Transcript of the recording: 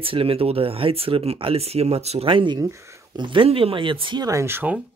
Heizelemente oder Heizrippen, alles hier mal zu reinigen. Und wenn wir mal jetzt hier reinschauen,